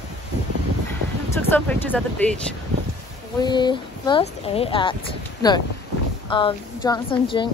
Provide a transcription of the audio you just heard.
Took some pictures at the beach. We first ate at, no, drank some drink.